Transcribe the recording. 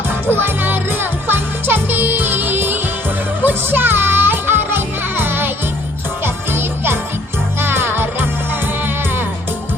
ทวนเรื่องฟันฉันดี ผู้ชายอะไรน่าหยิกกระซิบกระซิบน่ารักน่าตี